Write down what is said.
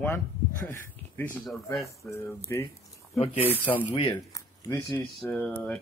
One. This is our best pig. Okay, it sounds weird. This is a